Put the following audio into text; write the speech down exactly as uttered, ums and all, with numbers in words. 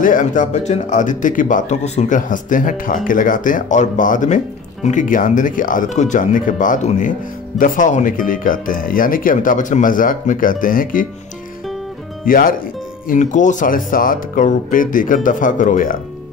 अमिताभ बच्चन आदित्य की बातों को सुनकर हंसते हैं, ठहाके लगाते हैं और बाद में उनके ज्ञान देने की आदत को जानने के बाद उन्हें दफा होने के लिए कहते हैं। यानी कि अमिताभ बच्चन मजाक में कहते हैं कि यार इनको साढ़े सात करोड़ रुपए देकर दफा करो यार।